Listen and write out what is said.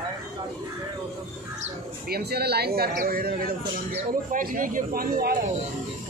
BMC वाले line काट के वो लोग पाइप नहीं किए, पानी आ रहा है।